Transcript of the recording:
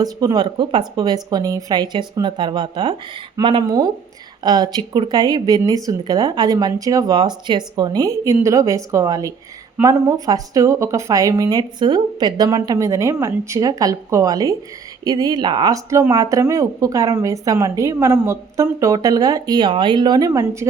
Spoon వరకు పసుపు వేసుకొని ఫ్రై చేసుకున్న తర్వాత మనము చిక్కుడుకాయ బిర్నీస్ ఉంది కదా, అది మంచిగా వాష్ చేసుకొని ఇందులో వేసుకోవాలి. మనము ఫస్ట్ ఒక 5 మినిట్స్ పెద్ద మంట మీదనే మంచిగా కలుపుకోవాలి. ఇది లాస్ట్లో మాత్రమే ఉప్పు కారం వేస్తామండి. మనం మొత్తం టోటల్గా ఈ ఆయిల్లోనే మంచిగా.